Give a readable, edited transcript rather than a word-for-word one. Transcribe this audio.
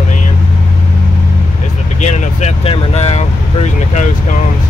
Then. It's the beginning of September now. Cruising the Coast comes.